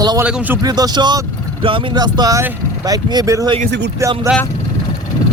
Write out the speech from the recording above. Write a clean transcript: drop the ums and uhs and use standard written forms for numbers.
আসসালামু আলাইকুম সুপ্রিয় দর্শক, গ্রামীণ রাস্তায় বাইক নিয়ে বের হয়ে গেছি ঘুরতে আমরা।